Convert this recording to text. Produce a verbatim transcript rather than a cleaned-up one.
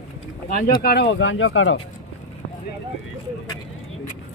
Gantz କାଢ଼, Gantz କାଢ଼।